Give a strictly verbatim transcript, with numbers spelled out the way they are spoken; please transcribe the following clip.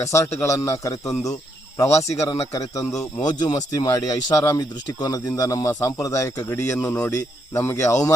ರೆಸಾರ್ಟ್ಗಳನ್ನು ಕರೆತಂದು, ಪ್ರವಾಸಿಗರನ್ನು ಕರೆತಂದು ಮೋಜು ಮಸ್ತಿ ಮಾಡಿ, ಐಷಾರಾಮಿ ದೃಷ್ಟಿಕೋನದಿಂದ ನಮ್ಮ ಸಾಂಪ್ರದಾಯಿಕ ಗಡಿಯನ್ನು ನೋಡಿ ನಮಗೆ ಅವಮಾನ.